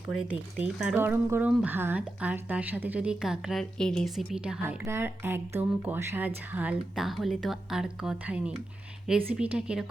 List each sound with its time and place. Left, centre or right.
0.1 s speech: left
0.6 s speech: centre